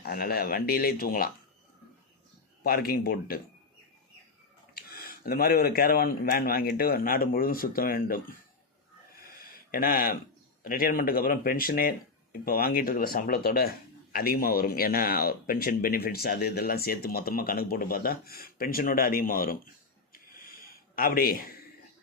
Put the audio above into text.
அதனால் வண்டியிலே தூங்கலாம், பார்க்கிங் போட்டு. அந்த மாதிரி ஒரு கேரவான் வேன் வாங்கிட்டு நாடு முழுவதும் சுத்த வேண்டும். ஏன்னா ரிட்டையர்மெண்ட்டுக்கு அப்புறம் பென்ஷனே இப்போ வாங்கிட்டு இருக்கிற சம்பளத்தோட அதிகமாக வரும். ஏன்னா பென்ஷன் பெனிஃபிட்ஸ் அது இதெல்லாம் சேர்த்து மொத்தமாக கணக்கு போட்டு பார்த்தா பென்ஷனோட அதிகமாக வரும். அப்படி.